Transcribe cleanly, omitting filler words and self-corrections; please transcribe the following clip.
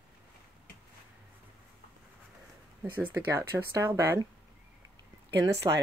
This is the Gaucho style bed in the slide.